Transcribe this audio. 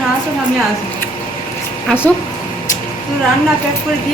আসুক, আমি আসবো। আসুক। তুই রান্না প্যাক করে দিয়ে।